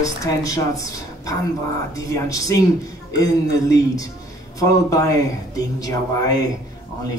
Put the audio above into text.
10 shots, Panwar Divyansh Singh in the lead, followed by Ding Jiawei, only